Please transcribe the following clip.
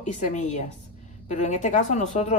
Y semillas. Pero en este caso nosotros